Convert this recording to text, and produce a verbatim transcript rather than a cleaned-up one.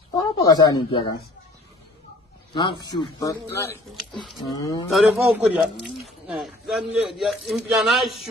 Apa kashani mpya kasi? Nashupa. Talefa ukulya. Impiya nashu.